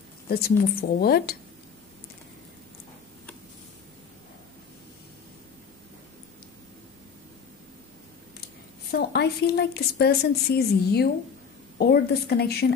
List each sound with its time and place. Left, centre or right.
0.3 s a woman's voice: left
8.9 s a woman's voice: left